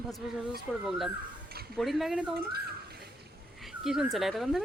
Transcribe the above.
ভস ভস ভস করে বকলাম, বোরিং লাগেনি তোমাদের? কি শুনছিলে এতক্ষণ ধরে?